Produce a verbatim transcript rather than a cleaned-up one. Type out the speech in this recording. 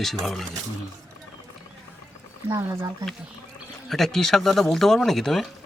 বেশি ভালো লাগে। না, আমরা জাল খাইতে। এটা কি শাক দাদা বলতে পারবে নাকি তুমি?